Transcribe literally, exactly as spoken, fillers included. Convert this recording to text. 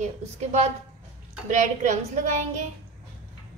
उसके बाद bread crumbs लगाएंगे।